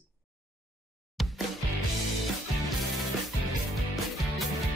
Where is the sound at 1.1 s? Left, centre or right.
Centre.